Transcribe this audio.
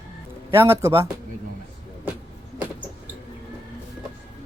Iangat ko ba? Wait moment.